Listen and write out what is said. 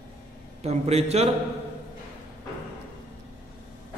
Temperature.